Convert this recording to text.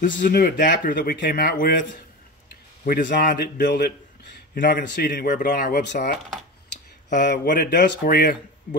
This is a new adapter that we came out with. We designed it, built it. You're not going to see it anywhere but on our website. What it does for you,